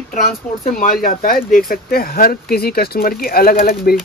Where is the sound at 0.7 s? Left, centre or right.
Left.